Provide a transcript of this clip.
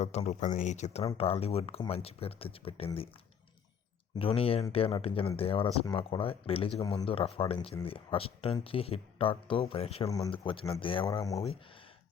రూపొందించిన ఈ చిత్రం టాలీవుడ్కు మంచి పేరు తెచ్చిపెట్టింది. జూనియర్ ఎన్టీఆర్ నటించిన దేవర సినిమా కూడా రిలీజ్కు ముందు రఫ్ ఆడించింది. ఫస్ట్ నుంచి హిట్ టాక్తో ప్రేక్షకుల ముందుకు వచ్చిన దేవర మూవీ.